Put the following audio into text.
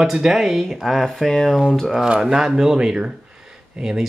But today I found 9mm, and these